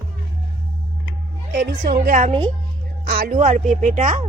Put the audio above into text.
এরই সঙ্গে আমি আলু আর পেঁপেটা